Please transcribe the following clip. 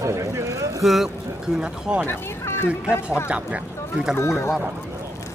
คืองัดข้อเนี่ย คือแค่พอจับเนี่ย คือจะรู้เลยว่าแบบ